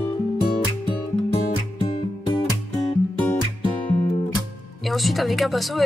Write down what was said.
Et ensuite avec un pinceau,